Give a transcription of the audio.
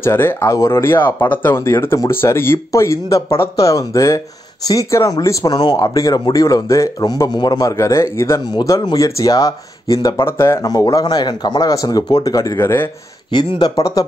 வச்சாரு. அது ஒரு வழியாக படத்தை வந்து எடுத்து முடிச்சாரு. இப்போ இந்த படத்தை வந்து சீக்கிரம் ரிலீஸ் பண்ணணும் அப்படிங்கிற முடிவில் வந்து ரொம்ப மும்முரமாக இருக்காரு. இதன் முதல் முயற்சியாக இந்த படத்தை நம்ம உலகநாயகன் கமலஹாசனுக்கு போட்டு காட்டியிருக்காரு. இந்த படத்தை.